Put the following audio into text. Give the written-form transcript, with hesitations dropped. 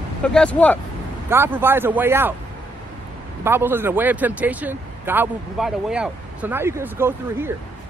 So guess what? God provides a way out. The Bible says in the way of temptation, God will provide a way out. So now you can just go through here.